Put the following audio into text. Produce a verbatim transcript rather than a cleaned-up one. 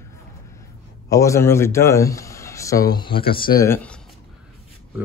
I wasn't really done. So like I said,